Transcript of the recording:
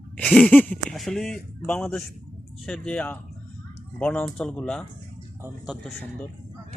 আসলে বাংলাদেশের যে বনাঞ্চলগুলা অত্যন্ত সুন্দর।